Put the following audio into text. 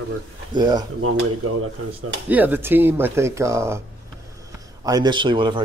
Or a long way to go, that kind of stuff. Yeah, the team, I think I initially, whenever I